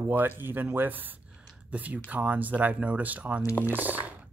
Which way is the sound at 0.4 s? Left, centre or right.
Right.